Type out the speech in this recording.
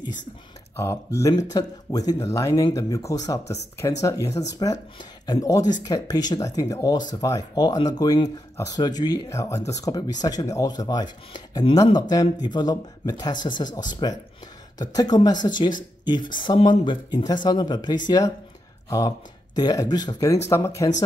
Is limited within the lining, the mucosa of the cancer, it hasn't spread. And all these patients, I think they all survive, all undergoing surgery, endoscopic resection, they all survive. And none of them develop metastasis or spread. The take-home message is, if someone with intestinal metaplasia, they are at risk of getting stomach cancer.